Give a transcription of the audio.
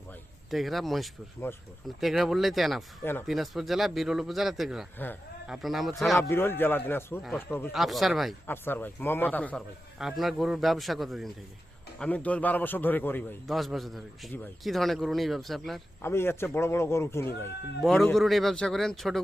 ভাই। তেঘরা মহেশপুর। মহেশপুর। মানে তেঘরা বললেই তো এনাফ। এনাফ। দিনাজপুর জেলা, বিরল উপজেলা, তেঘরা। হ্যাঁ। আপনার নাম হচ্ছে? থানা বিরল, জেলা দিনাজপুর, পোস্ট অফিস। আফসার ভাই। আফসার ভাই, মোহাম্মদ আফসার ভাই। আপনার গরুর ব্যবসা কতদিন থেকে? আমি 10-12 বছর ধরে করি ভাই। 10 বছর ধরে। জি ভাই। কি ধরনের গরু নিয়ে ব্যবসা আপনার? আমি এর চেয়ে বড় বড় গরু কিনি ভাই। বড় গরু নিয়ে ব্যবসা করেন, ছোট?